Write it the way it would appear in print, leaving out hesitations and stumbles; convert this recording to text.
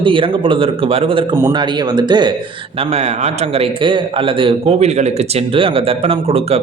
இறங்கு பொழுதற்கு வருவதற்கு முன்னாடியே வந்துட்டு நம்ம ஆற்றங்கரைக்கு அல்லது கோவில்களுக்கு சென்று அங்கே தர்ப்பணம் கொடுக்க.